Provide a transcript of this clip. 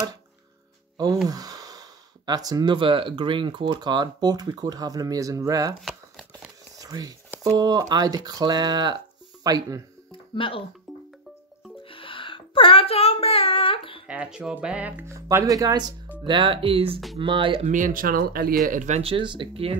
Oh, that's another green code card, but we could have an amazing rare. 3, 4, I declare fighting. Metal. Pat your back. Pat your back. By the way, guys, there is my main channel, LEA Adventures. Again,